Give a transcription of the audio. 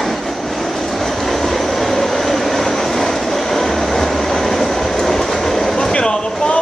Look at all the bubbles.